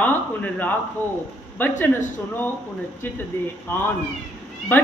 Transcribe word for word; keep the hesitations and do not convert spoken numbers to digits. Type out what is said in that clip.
ઉન રાખો, બચન સુનો ઉન ચિત દે આન.